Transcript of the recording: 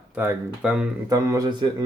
Tak, tam możecie.